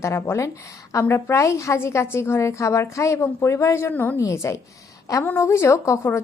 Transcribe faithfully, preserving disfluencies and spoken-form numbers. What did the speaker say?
তারা বলেন, আমরা প্রায় হাজি কাচ্চি ঘরের খাবার খাই এবং পরিবারের জন্য নিয়ে যাই। এমন অভিযোগ কখনো।